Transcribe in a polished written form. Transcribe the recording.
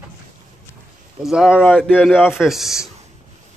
It was all right there in the office.